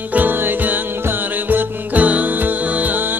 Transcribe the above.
Khua Yang thar mŭt khan.